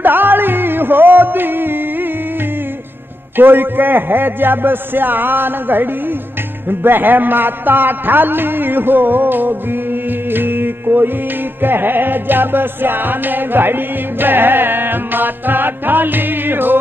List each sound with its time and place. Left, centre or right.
0.0 s music: right
3.3 s music: right